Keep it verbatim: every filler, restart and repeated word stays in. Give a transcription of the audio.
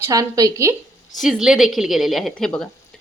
छानपैकी शिजले देखील गेलेले आहेत. हे बघा.